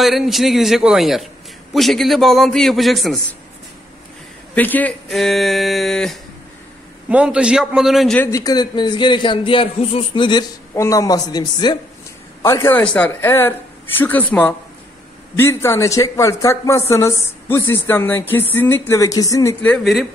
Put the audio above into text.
Dairenin içine gidecek olan yer. Bu şekilde bağlantıyı yapacaksınız. Peki montajı yapmadan önce dikkat etmeniz gereken diğer husus nedir? Ondan bahsedeyim size. Arkadaşlar, eğer şu kısma bir tane check valve takmazsanız bu sistemden kesinlikle ve kesinlikle verim